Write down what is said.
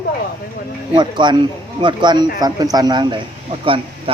งวดก่อน งวดก่อนฝันเพิ่นฝันว่าจั่งใดงวดก่อน